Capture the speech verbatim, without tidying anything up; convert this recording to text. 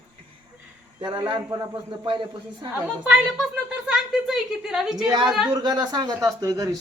त्याला लहानपणापासून पहिल्यापासून सांगायचं मग पहिल्यापासून तर सांगतेच आहे की तिला विचार मी आज बरं. दुर्गाला सांगत असतोय घरी.